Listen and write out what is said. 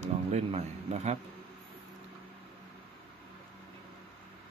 ลองเล่นใหม่นะครับ